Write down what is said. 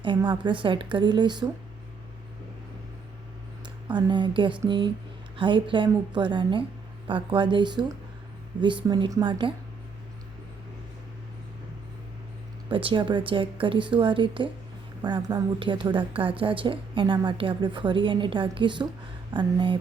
એમાં આપણે સેટ કરી લઈશું અને ગેસની હાઈ ફ્લેમ ઉપર આને પાકવા દઈશું 20 મિનિટ માટે. પછી આપણે ચેક કરીશું આ રીતે, પણ આપણા મુઠિયા થોડા કાચા છે, એના માટે આપણે ફરી એને ઢાંકીશું અને.